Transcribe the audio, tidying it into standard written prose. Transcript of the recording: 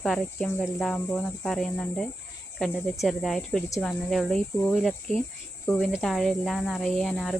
പറിക്കും വലുതാകുമ്പോൾ എന്നൊക്കെ പറയുന്നുണ്ട്. കണ്ടത് ചെറുതായിട്ട് പിടിച്ച് വന്നതേ ഉള്ളൂ. ഈ പൂവിലൊക്കെ പൂവിന്റെ താഴെയെല്ലാം നിറയെ അനാറ്.